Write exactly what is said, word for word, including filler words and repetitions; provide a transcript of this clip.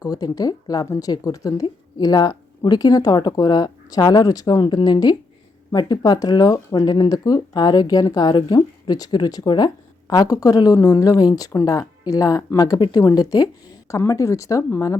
ఎక్కువ తింటే లాభం చేకూరుతుంది. ఇలా ఉడికిన తోటకూర చాలా రుచిగా ఉంటుందండి. మట్టి పాత్రలో వండినందుకు ఆరోగ్యానికి ఆరోగ్యం, రుచికి రుచి కూడా. ఆకుకూరలు నూనెలో వేయించకుండా ఇలా మగ్గపెట్టి వండితే కమ్మటి రుచితో మన.